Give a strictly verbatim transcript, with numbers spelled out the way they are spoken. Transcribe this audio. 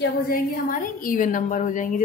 क्या हो जाएंगे हमारे, इवन नंबर हो जाएंगे।